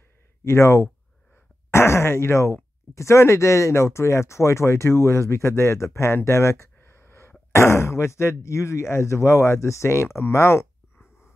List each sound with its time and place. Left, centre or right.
0.4 s speech: left